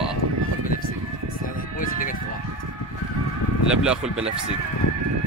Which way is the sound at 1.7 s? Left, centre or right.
Left.